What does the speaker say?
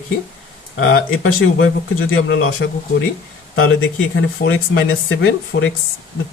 দেখি, এপাশে উভয় পক্ষে যদি আমরা লসাগু করি, তাহলে দেখি এখানে 4x minus 7, 4x।